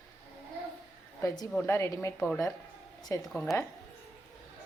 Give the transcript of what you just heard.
Bajji bonda readymade powder சேர்த்துக்கோங்க.